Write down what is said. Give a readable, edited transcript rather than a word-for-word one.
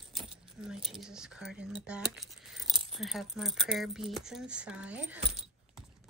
My Jesus card in the back. I have my prayer beads inside.